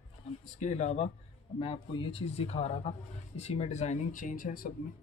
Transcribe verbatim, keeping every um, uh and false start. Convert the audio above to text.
इसके अलावा मैं आपको ये चीज़ दिखा रहा था, इसी में डिज़ाइनिंग चेंज है सब में।